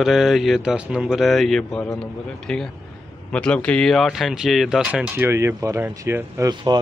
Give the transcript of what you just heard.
है, ये 10 नंबर है, ये 12 नंबर है, ठीक है। मतलब कि ये 8 इंची है, ये 10 इंची है और ये 12 इंची है। अल्फाज।